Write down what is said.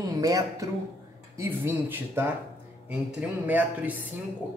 1,20 m, tá? Entre 1,05 m